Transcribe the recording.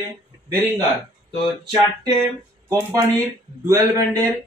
বেরিঙ্গার। তো চারটে কোম্পানির ডুয়েল ব্যান্ডের।